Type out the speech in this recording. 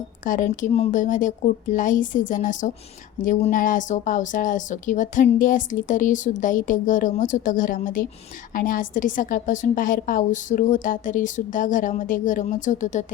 कारण की मुंबईमध्ये कुठलाही सीझन असो, म्हणजे उन्हाळा असो, पावसाळा असो किंवा थंडी असली तरीसुद्धा इथे गरमच होतं घरामध्ये. आणि आज तरी सकाळपासून बाहेर पाऊस सुरू होता तरीसुद्धा घरामध्ये गरमच होत होतं.